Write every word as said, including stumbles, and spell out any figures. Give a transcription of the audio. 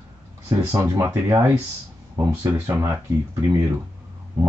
Seleção de materiais, vamos selecionar aqui primeiro.